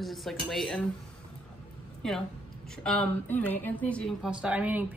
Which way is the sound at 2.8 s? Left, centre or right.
Centre.